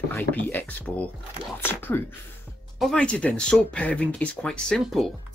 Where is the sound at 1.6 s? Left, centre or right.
Left.